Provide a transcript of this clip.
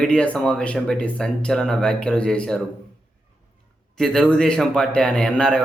Media సమావేశం పెట్టి సంచలన వ్యాఖ్యలు చేశారు. తెలుగుదేశం పార్టీ ఆయన ఎన్ఆర్ఐ.